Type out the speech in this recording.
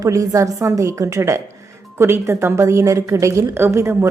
போலீசார் சந்தேகிக்கின்றனர். குறித்த தம்பதியினருக்கு இடையில் எவ்வித